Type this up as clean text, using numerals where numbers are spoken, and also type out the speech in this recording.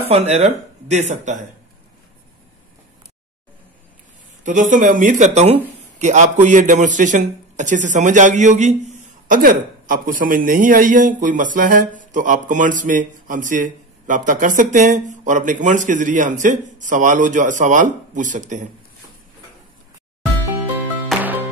F1 error दे सकता है। तो दोस्तों, मैं उम्मीद करता हूं कि आपको ये डेमोन्स्ट्रेशन अच्छे से समझ आ गई होगी। अगर आपको समझ नहीं आई है, कोई मसला है, तो आप कमेंट्स में हमसे राब्ता कर सकते हैं और अपने कमेंट्स के जरिए हमसे सवाल पूछ सकते हैं।